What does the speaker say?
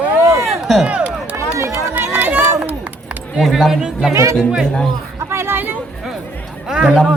โอ้ย ลำบ่เป็นเด้อนาย เอาไป 100 อย่าลำ